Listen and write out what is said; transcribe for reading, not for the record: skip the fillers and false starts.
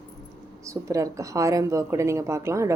சூப்பராக இருக்குது. ஹாரம் ஒர்க் கூட நீங்கள் பார்க்கலாம்.